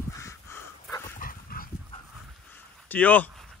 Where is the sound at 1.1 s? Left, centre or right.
Left.